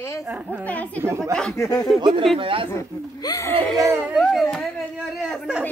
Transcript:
Un pedacito para acá. Otro pedazo. El que me dio risa.